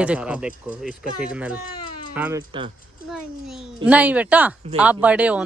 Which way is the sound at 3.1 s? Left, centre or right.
Centre.